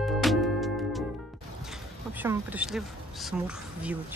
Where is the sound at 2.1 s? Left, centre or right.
Centre.